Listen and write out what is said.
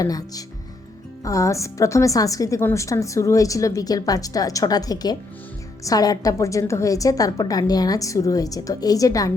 নাচ। প্রথমে সাংস্কৃতিক অনুষ্ঠান শুরু হয়েছিল বিকেল 5টা 6টা থেকে 8:30 পর্যন্ত হয়েছে। তারপর ডান্ডিয়া নাচ শুরু হয়েছে। তো এই যে।